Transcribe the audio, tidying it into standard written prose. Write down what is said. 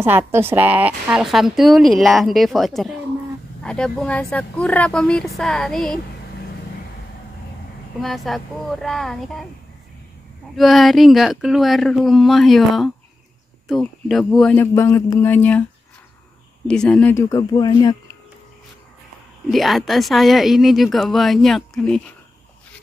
100 rek. Alhamdulillah duwe voucher. Ada bunga sakura pemirsa nih. Bunga sakura nih kan. 2 hari nggak keluar rumah ya. Tuh udah banyak banget bunganya. Di sana juga banyak. Di atas saya ini juga banyak nih.